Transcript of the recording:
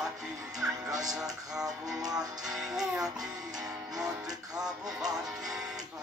গাঁজা খাবো আটি আটি, মদ খাবো বাটি।